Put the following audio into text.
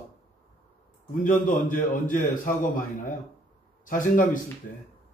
운전도 언제 사고 많이 나요? 자신감 있을 때.